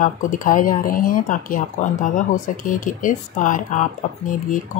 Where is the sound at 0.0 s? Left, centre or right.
Left.